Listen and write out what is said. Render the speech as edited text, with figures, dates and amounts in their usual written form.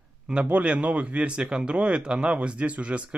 На более новых версиях Android она вот здесь уже скрыта.